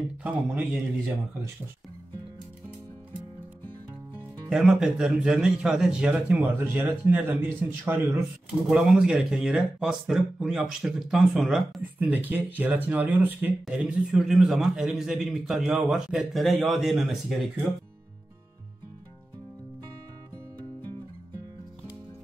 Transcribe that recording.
Tamamını yenileyeceğim arkadaşlar. Dermapedlerin üzerine 2 adet jelatin vardır. Jelatinlerden birisini çıkarıyoruz. Uygulamamız gereken yere bastırıp bunu yapıştırdıktan sonra üstündeki jelatini alıyoruz ki elimizi sürdüğümüz zaman elimizde bir miktar yağ var. Pedlere yağ değmemesi gerekiyor.